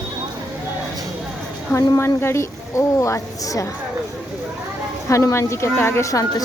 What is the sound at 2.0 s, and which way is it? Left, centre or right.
A woman's voice, left.